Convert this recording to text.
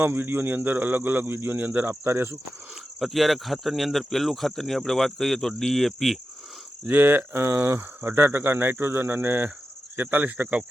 વિડીયોની અંદર, અલગ અલગ વિડીયોની અંદર આપતા રહેશું. અત્યારે ખાતરની અંદર પહેલું ખાતરની આપણે વાત કરીએ તો ડીએપી, જે 18% નાઇટ્રોજન અને 47%